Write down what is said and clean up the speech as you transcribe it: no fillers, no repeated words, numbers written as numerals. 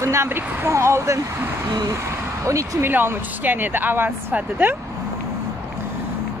Bundan 1-2 kun oldin 12 million tushgan edi avans sifatida.